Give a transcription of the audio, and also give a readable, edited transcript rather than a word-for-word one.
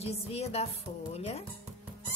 Desvia da folha.